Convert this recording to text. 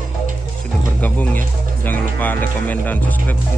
Sudah bergabung ya. Jangan lupa like, komen, dan subscribe.